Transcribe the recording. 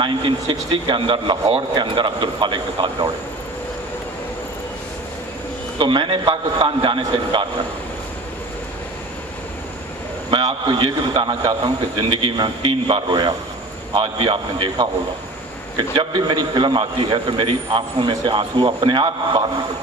1960 के अंदर लाहौर के अंदर अब्दुल खालिक के साथ दौड़े। तो मैंने पाकिस्तान जाने से इनकार कर दिया। मैं आपको ये भी बताना चाहता हूँ कि ज़िंदगी में 3 बार रोया। आज भी आपने देखा होगा कि जब भी मेरी फिल्म आती है तो मेरी आंखों में से आंसू अपने आप बाहर निकलते।